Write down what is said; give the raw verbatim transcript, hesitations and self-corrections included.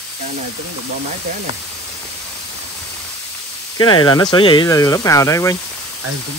Cây này cũng được ba mấy trái này. Cái này là nó sổ nhị từ lúc nào đây Quynh? Em cũng.